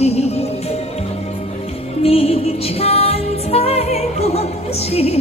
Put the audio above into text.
你常在我心。